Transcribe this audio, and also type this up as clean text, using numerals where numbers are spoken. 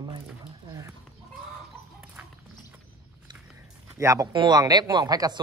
อย่าบักม่วงเด็กม่วงไผกระส